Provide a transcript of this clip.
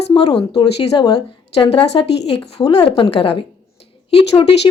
स्मरून तुळशीजवळ चंद्रासाठी एक फूल अर्पण करावे. ही छोटीशी.